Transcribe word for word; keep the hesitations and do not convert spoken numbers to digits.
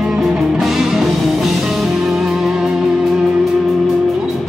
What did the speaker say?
(no speech)